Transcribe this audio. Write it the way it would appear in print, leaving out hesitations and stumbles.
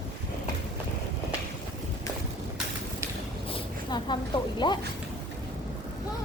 มาทำตกอีกแล้ว